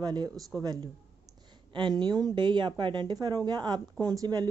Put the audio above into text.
वाले उसको value. एन्यूम day ये आपका आइडेंटिफायर हो गया, आप कौन सी वैल्यू।